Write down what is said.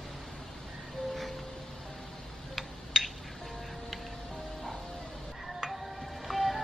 (no speech)